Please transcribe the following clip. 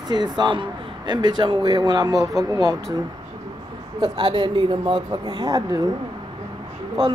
10 something, and bitch, I'm gonna wear it when I motherfucking want to. Because I didn't need a motherfucking hairdo. For